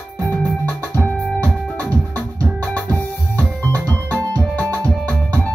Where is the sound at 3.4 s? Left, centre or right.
Left.